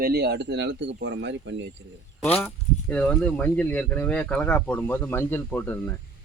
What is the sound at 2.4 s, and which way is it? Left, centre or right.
Speech, centre.